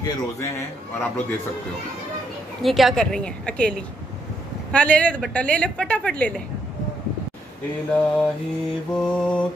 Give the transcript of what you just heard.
के रोजे हैं और आप लोग देख सकते हो। ये क्या कर रही हैं अकेली? हाँ ले ले दुपट्टा, ले ले फटाफट ले ले। इलाही वो।